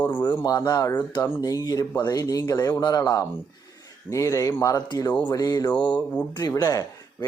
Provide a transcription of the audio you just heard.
சோர்வு, மன அழுத்தம் நீங்கியிருப்பதை நீங்களே உணரலாம். நீரை மரத்திலோ வெளியிலோ ஊற்றிவிட.